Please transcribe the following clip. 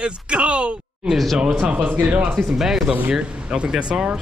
Let's go. This Joe, it's time for us to get it on. I see some bags over here. I don't think that's ours.